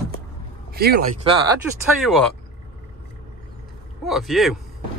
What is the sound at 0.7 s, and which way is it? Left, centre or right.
Speech, right.